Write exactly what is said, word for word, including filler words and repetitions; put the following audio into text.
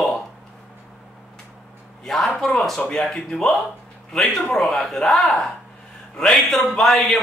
ಯಾರ ಪರವಾಗಿ ಸೊಬೆ ಹಾಕಿದ್ ನೀವು? ರೈತರ ಪರವಾಗಿ ಹಾಕಿದ್ರಾ? ರೈತರ ಬಾಯಿಗೆ.